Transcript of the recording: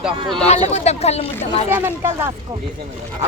కళ్ళు ముద్దాం, కళ్ళు ముద్దాం. వెనకాల దాసుకో.